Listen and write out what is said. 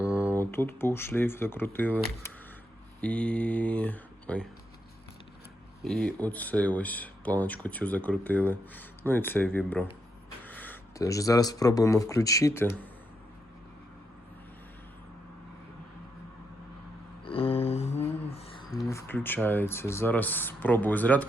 Тут був шлейф, закрутили. І. Ой. І оцей ось планочку цю закрутили. Ну і цей вібро. Теж зараз спробуємо включити. Не включається. Зараз спробую зарядку.